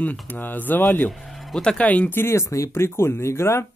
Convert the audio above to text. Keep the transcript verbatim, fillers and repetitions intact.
а, завалил. Вот такая интересная и прикольная игра.